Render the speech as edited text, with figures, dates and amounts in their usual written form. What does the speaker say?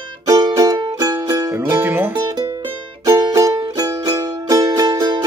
El último.